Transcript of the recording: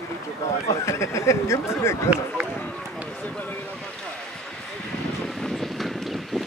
Ngimthile ngala.